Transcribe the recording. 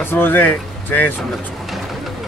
రోజే చేసి ఉండొచ్చు.